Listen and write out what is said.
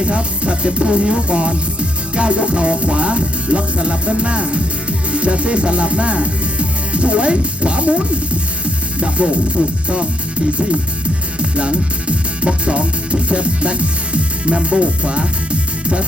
ครับ step toe heel ก่อนก้าวยกเข่าออกขวา ล็อกสลับด้านหน้า chassé สลับหน้า สวย ขวาหมุน double ถูกต้อง easy หลัง box 2 kick tap back mambo ขวา